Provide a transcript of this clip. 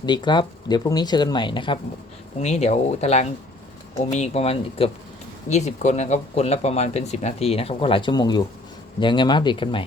ดีครับ เดี๋ยวพรุ่งนี้เจอกันใหม่นะครับ พรุ่งนี้เดี๋ยวตาราง โอมีประมาณเกือบ 20 คนนะครับ คนละประมาณเป็น 10 นาทีนะครับ ก็หลายชั่วโมงอยู่ ยังไงมาอัปเดตกันใหม่